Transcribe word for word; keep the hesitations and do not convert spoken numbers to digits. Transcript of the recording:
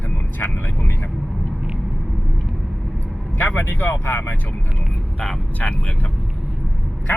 ถนนชันอะไรพวกนี้ครับ ครับวันนี้ก็พามาชมถนนตามชานเมืองครับ